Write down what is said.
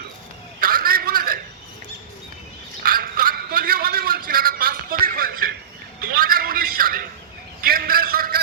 কারণ আমি বলে যাই, আর কাকতালীয় ভাবে বলছি না, এটা বাস্তবিক হয়েছে। 2019 সালে কেন্দ্রের সরকার।